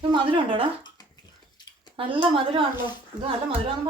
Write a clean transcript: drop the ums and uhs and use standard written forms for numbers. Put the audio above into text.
ഇത് മധുരം ഉണ്ടോടാ? നല്ല മധുരമാണല്ലോ ഇത്. നല്ല മധുരമാണെന്ന്.